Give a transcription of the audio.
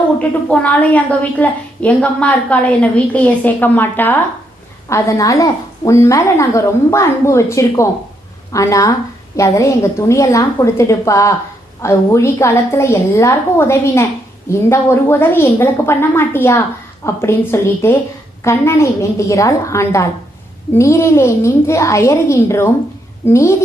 விட்டுட்டு போனாலும் எங்கள் வீட்டில் எங்கள் அம்மா இருக்காள, என்னை வீட்லேயே சேர்க்க மாட்டா. அதனால் உன் மேலே நாங்கள் ரொம்ப அன்பு வச்சிருக்கோம். ஆனால் அதில் எங்கள் துணியெல்லாம் கொடுத்துடுப்பா. ஊழி காலத்தில் எல்லாருக்கும் உதவின, இந்த ஒரு உதவி எங்களுக்கு பண்ண மாட்டியா அப்படின்னு சொல்லிட்டு கண்ணனை வேண்டுகிறாள் ஆண்டாள். நீரிலே நின்று அயர்கின்றோம், நீதி.